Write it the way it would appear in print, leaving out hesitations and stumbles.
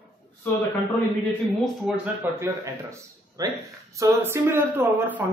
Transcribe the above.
So the control immediately moves towards that particular address, right? So similar to our